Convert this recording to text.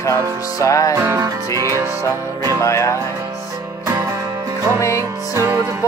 Countryside, tears are in my eyes. Coming to the